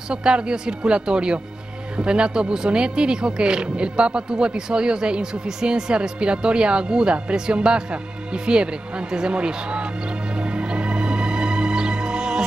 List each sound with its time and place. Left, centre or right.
0.1 s speech: centre
10.3 s music: right